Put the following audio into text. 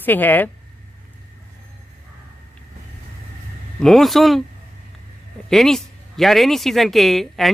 से है। मानसून रेनी या रेनी सीजन के।